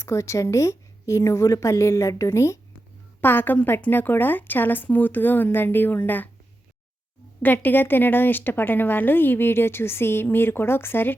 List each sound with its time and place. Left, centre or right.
0.0 s a woman's voice: left
3.2 s a woman's voice: left
7.4 s a woman's voice: left